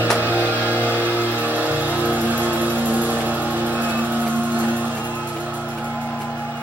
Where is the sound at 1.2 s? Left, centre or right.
Right.